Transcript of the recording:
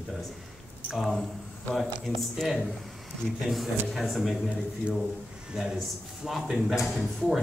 Does. But instead, we think that it has a magnetic field that is flopping back and forth.